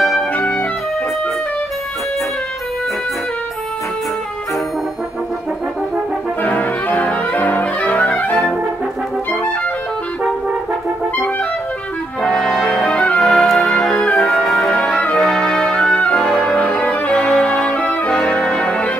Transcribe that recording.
(no speech)